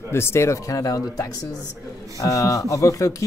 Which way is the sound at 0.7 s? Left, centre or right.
Left.